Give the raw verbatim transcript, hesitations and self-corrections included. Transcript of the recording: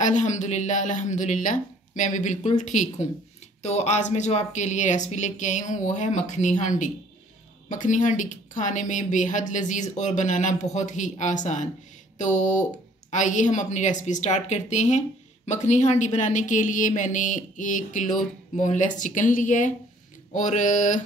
अल्हम्दुलिल्लाह अल्हम्दुलिल्लाह मैं भी बिल्कुल ठीक हूँ। तो आज मैं जो आपके लिए रेसिपी लेके आई हूँ वो है मखनी हांडी। मखनी हांडी खाने में बेहद लजीज और बनाना बहुत ही आसान। तो आइए हम अपनी रेसिपी स्टार्ट करते हैं। मखनी हांडी बनाने के लिए मैंने एक kilo boneless chicken लिया है और।